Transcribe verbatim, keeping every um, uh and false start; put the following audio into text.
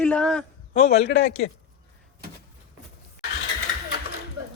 ಇಲ್ಲ, ಹ್ಞೂ, ಒಳಗಡೆ ಹಾಕಿ.